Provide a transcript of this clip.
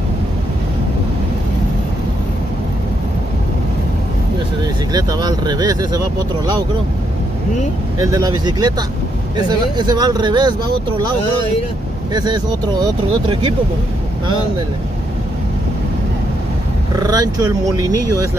Ese de bicicleta va al revés, ese va por otro lado, creo. El de la bicicleta, ese va al revés, va a otro lado, creo. Ese es otro equipo, pues. Ándale. Rancho El Molinillo es la